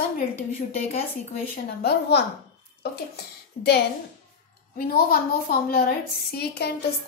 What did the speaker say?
We should take as equation number 1. Okay, then we know one more formula, right? Secant.